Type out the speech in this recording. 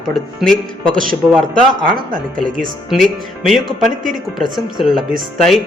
పడుతుంది. ఒక శుభవార్త ఆనందాన్ని కలిగిస్తుంది. మీ యొక్క పనితీరుకు ప్రశంసలు లభిస్తాయి.